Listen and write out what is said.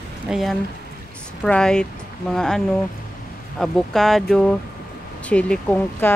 Ayan, Sprite, mga ano, avocado, chili con.